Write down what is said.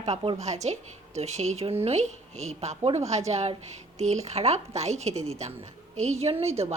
পাঁপড় ভাজে, তো সেই জন্যই এই পাঁপড় ভাজার তেল খারাপ, তাই খেতে দিতাম না। এই জন্যই তো।